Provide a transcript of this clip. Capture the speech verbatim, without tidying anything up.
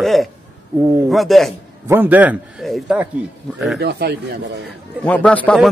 É. O Vanderme. Vanderme. É, ele tá aqui. Ele deu uma saidinha agora. Um abraço para